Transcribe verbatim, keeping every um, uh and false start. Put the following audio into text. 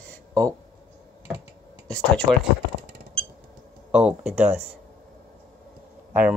Oh, does touch work? Oh, it does. I remember.